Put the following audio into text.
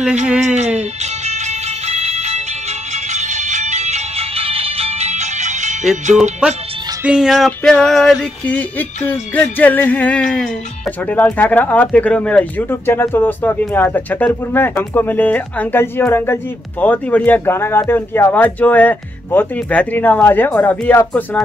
है। ये दो पत्तियां प्यार की एक गजल है। छोटे लाल ठाकरा, आप देख रहे हो मेरा YouTube channel. तो दोस्तों अभी मैं आया था छतरपुर में, हमको मिले अंकल जी, और अंकल जी बहुत ही बढ़िया गाना गाते हैं। उनकी आवाज़ जो है बहुत ही बेहतरीन आवाज़ है। और अभी आपको सुना।